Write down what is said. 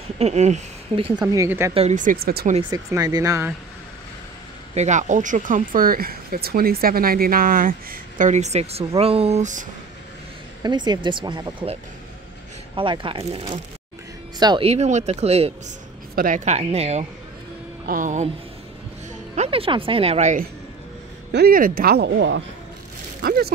We can come here and get that 36 for $26.99. They got Ultra Comfort for $27.99, 36 rolls. Let me see if this one have a clip. I like Cottonelle. So even with the clips for that Cottonelle, I'm not sure I'm saying that right. You only get $1 off. I'm just